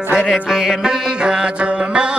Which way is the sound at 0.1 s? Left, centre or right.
Centre.